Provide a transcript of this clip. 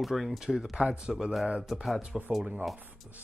Soldering to the pads that were there, the pads were falling off.